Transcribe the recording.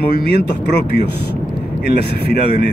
Movimientos propios en la Sefirá de.